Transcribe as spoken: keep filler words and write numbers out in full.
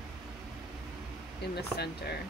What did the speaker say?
in the center.